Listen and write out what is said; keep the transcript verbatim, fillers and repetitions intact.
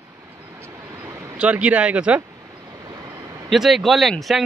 चर्किरहेको छ। यो चाहिँ गल्याङ स्याङ।